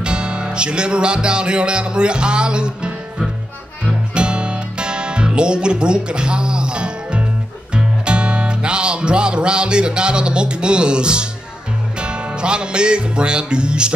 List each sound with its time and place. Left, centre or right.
0.0 s music: right